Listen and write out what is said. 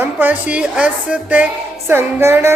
पाशी असते संगणक.